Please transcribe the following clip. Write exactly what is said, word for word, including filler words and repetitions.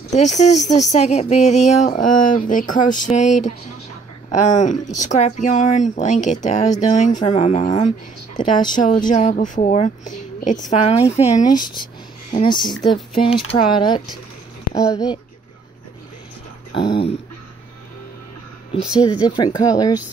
This is the second video of the crocheted um, scrap yarn blanket that I was doing for my mom that I showed y'all before. It's finally finished, and this is the finished product of it. Um, you see the different colors.